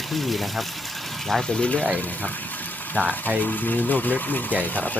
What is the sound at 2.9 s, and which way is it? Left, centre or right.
Speech, centre.